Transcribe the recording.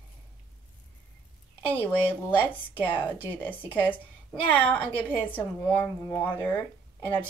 Anyway, let's go do this because now I'm going to put in some warm water and I'm